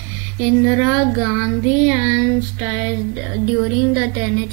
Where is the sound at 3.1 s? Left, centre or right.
Centre.